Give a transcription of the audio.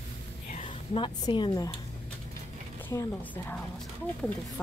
Yeah, I'm not seeing the candles that I was hoping to find.